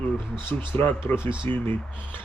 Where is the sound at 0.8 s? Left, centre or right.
Left.